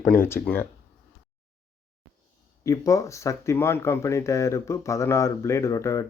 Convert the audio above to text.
பண்ணி வச்சுக்கோங்க. இப்போ சக்திமான் கம்பெனி தயாரிப்பு 16 பிளேடு ரொட்டவேட்டர்.